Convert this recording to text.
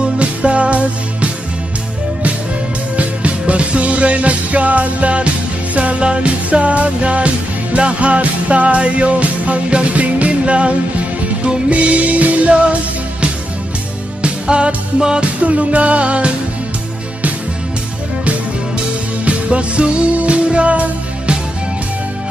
Lutas. Basura'y nagkalat sa lansangan, lahat tayo hanggang tingin lang, kumilos at magtulungan. Basura.